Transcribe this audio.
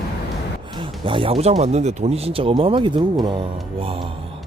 야, 야구장 만드는데 돈이 진짜 어마어마하게 드는구나. 와.